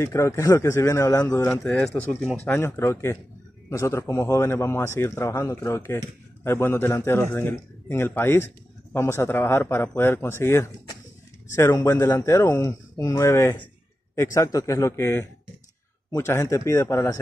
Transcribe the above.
Creo que es lo que se viene hablando durante estos últimos años. Creo que nosotros como jóvenes vamos a seguir trabajando. Creo que hay buenos delanteros en el país. Vamos a trabajar para poder conseguir ser un buen delantero, un 9 exacto, que es lo que mucha gente pide para la